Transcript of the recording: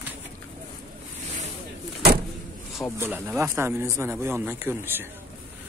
Xo'p bo'ladi. Va avtomobilimiz mana bu yondan ko'rinishi.